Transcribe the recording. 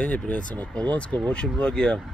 Приветствуем от Полонского. Очень многие